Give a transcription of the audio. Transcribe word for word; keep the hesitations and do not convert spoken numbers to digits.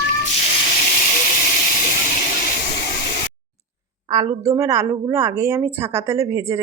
আলুর দমের আলুগুলো আগেই আমি ছাঁকা তেলে ভেজে।